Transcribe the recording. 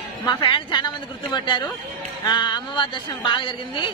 మా ఫ్యాన్స్ చాలా మంది గుర్తుపట్టారు. అమ్మవారి దర్శనం బాగా జరిగింది.